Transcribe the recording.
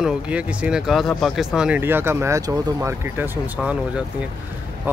हो गई है। किसी ने कहा था पाकिस्तान इंडिया का मैच हो तो मार्केटें सुनसान हो जाती हैं।